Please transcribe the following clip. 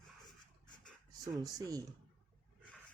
04